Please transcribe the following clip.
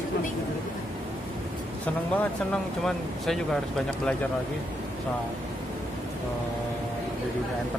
Seneng banget, seneng. Cuman saya juga harus banyak belajar lagi soal di dunia.